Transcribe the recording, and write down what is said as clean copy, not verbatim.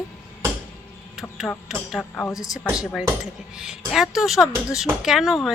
ঠক ঠক ঠক ঠক আওয়াজ হচ্ছে পাশের বাড়ির থেকে। এত শব্দ দূষণ কেন হয়?